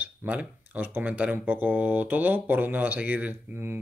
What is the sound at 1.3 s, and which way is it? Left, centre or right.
Speech, right.